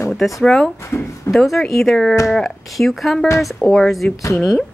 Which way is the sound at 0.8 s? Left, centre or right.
Left.